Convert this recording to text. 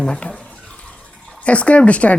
అనమాట. Escaped.